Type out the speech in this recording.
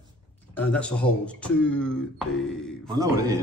That's the holes. 2, 3, I know what it